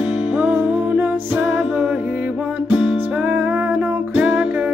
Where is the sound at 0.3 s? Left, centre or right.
Right.